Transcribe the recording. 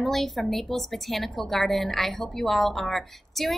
Emily from Naples Botanical Garden. I hope you all are doing